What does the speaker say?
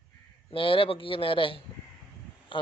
നേരെ പൊക്കിക്ക്, നേരെ.